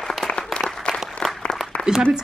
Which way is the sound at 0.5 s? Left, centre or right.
Centre.